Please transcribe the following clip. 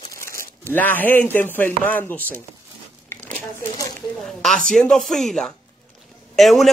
La gente enfermándose, haciendo fila en una